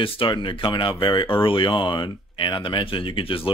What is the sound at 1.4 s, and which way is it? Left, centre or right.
Speech, left.